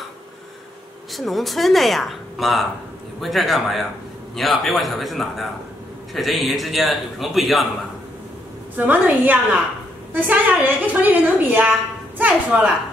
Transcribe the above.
是农村的呀。妈，你问这干嘛呀？你呀，别管小飞是哪的，这人与人之间有什么不一样的吗？怎么能一样啊？那乡下人跟城里人能比啊？再说了。